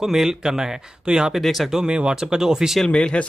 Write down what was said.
Mail करना है। तो यहाँ पे देख सकते हो मैं व्हाट्सएप का जो ऑफिशियल मेल है।